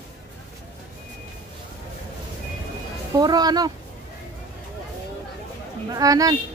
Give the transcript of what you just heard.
Puro ano, daanan.